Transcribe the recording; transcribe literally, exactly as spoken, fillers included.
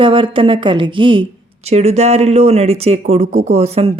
ప్రవర్తన కలిగి చెడుదారిలో నడిచే కొడుకు కోసం.